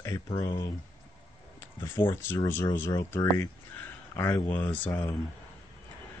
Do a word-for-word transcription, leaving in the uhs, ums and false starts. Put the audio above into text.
April the fourth, zero zero zero three. I was um,